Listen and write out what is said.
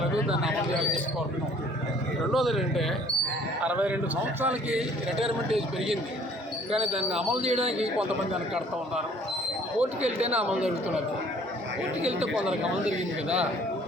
దాన్ని అమలు చేయాలని చెప్పి కోరుతున్నాం. రెండోది ఏంటంటే 62 సంవత్సరాలకి రిటైర్మెంట్ ఏజ్ పెరిగింది, కానీ దాన్ని అమలు చేయడానికి కొంతమంది వెనకాడుతూ ఉన్నారు. కోర్టుకు వెళ్తేనే అమలు జరుగుతున్నది. కోర్టుకు వెళ్తే కొందరికి అమలు జరిగింది కదా.